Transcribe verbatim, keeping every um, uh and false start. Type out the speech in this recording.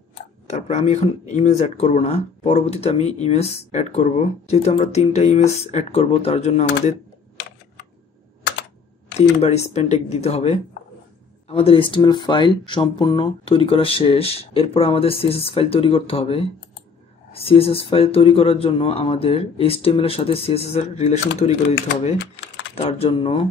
তারপর আমি এখন ইমেজ অ্যাড করব না, পরবর্তীতে আমি ইমেজ অ্যাড করব। যেহেতু আমরা তিনটা ইমেজ অ্যাড করব, তার জন্য আমাদের তিনবার স্প্যান ট্যাগ দিতে হবে। আমাদের এইচটিএমএল ফাইল সম্পূর্ণ তৈরি করা শেষ। এরপর আমাদের সিএসএস ফাইল তৈরি করতে হবে। সিএসএস ফাইল তৈরি করার জন্য আমাদের এইচটিএমএল এর সাথে সিএসএস এর রিলেশন তৈরি করে দিতে হবে। তার জন্য।